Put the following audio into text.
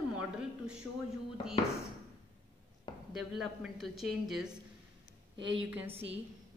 Model to show you these developmental changes. Here you can see.